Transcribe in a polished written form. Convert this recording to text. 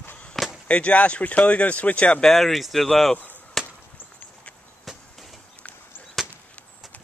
Hey Josh, we're totally going to switch out batteries. They're low.